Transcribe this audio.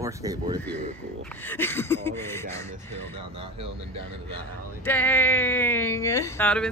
Or skateboard if you were cool. All the way down this hill, down that hill, and then down into that alley. Dang. That would have been